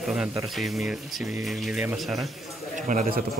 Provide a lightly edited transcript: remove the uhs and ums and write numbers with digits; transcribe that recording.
Pengantar si Milia Masara. Cuman ada satu.